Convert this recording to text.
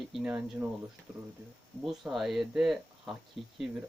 İnancını oluşturur diyor. Bu sayede hakiki bir